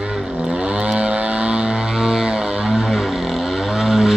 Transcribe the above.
(no speech)